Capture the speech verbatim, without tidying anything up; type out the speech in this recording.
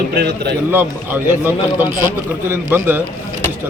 ಎಲ್ಲ ಎಲ್ಲ ತಮ್ಮ ತಮ್ಮ ಸ್ವಂತ ಖರ್ಚಲ್ಲಿಂದ ಬಂದು ಇಷ್ಟೆಲ್ಲ.